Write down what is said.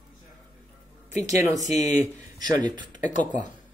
Finché non si scioglie tutto. Ecco qua.